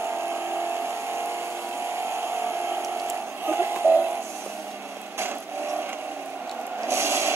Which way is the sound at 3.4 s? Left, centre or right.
Right.